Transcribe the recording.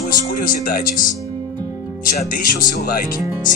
Curiosidades. Já deixa o seu like, se